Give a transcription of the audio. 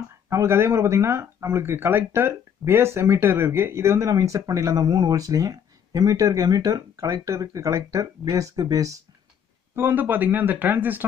நம்மளுக்கு அதே மாதிரி பார்த்தீங்கன்னா நம்மளுக்கு collector, base, emitter இருக்குது. இதை வந்து நம்ம இன்சர்ட் பண்ணிடலாம் அந்த 3 ஹோல்ஸ்லையும். எமிட்டருக்கு எமிட்டர், கலெக்டருக்கு கலெக்டர், பேஸ்க்கு பேஸ். இப்போ வந்து பார்த்தீங்கன்னா இந்த டிரான்சிஸ்டர்.